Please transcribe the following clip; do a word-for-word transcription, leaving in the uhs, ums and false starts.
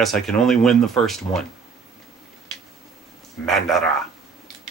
Guess I can only win the first one. Mandara.